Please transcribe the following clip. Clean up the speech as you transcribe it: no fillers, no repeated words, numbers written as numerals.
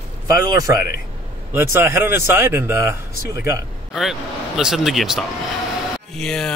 $5 Friday. Let's head on inside and see what they got. All right, let's head into GameStop. Yeah,